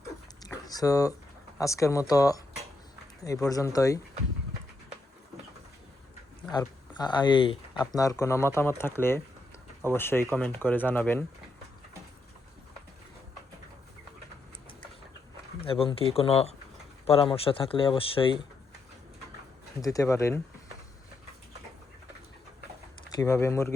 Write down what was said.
So আজকের মতো এই পর্যন্তই। আর এই আপনার কোনো মতামত থাকলে অবশ্যই কমেন্ট করে জানাবেন, এবং কি কোনো পরামর্শ থাকলে অবশ্যই দিতে পারেন কীভাবে মুরগি।